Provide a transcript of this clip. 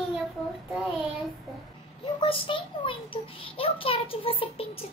A força é essa. Eu gostei muito. Eu quero que você pinte.